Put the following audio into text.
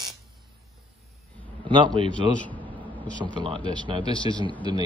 And that leaves us with something like this. Now this isn't the